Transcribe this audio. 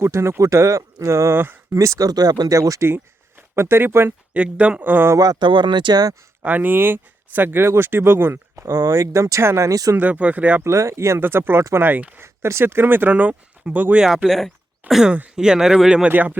कुठं ना कुठं मिस करतोय आपण त्या गोष्टी. पण तरी पण एकदम वातावरणाच्या आणि सगळ्या गोष्टी बघून एकदम छान आणि सुंदर प्रकारे आपलं यंदाचा प्लॉट पण आहे. तर शेतकरी मित्रांनो, बघूया आपल्या येणाऱ्या वेळेमध्ये आपल्या.